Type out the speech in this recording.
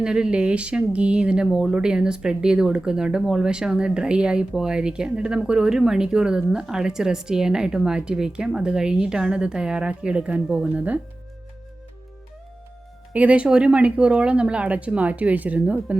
ഒരു ലേശം ഗീ ഇതിന്റെ മുകളിലോട്ട് ഞാനൊന്ന് സ്പ്രെഡ് ചെയ്ത് കൊടുക്കുന്നുണ്ട്, മോൾവശം അങ്ങ് ഡ്രൈ ആയി പോകാതിരിക്കാൻ. എന്നിട്ട് നമുക്കൊരു മണിക്കൂർ ഇതൊന്ന് അടച്ച് റെസ്റ്റ് ചെയ്യാനായിട്ട് മാറ്റി വയ്ക്കാം. അത് കഴിഞ്ഞിട്ടാണ് ഇത് തയ്യാറാക്കിയെടുക്കാൻ പോകുന്നത്. ഏകദേശം 1 മണിക്കൂറോളം നമ്മൾ അടച്ച് മാറ്റി വെച്ചിരുന്നു. ഇപ്പം.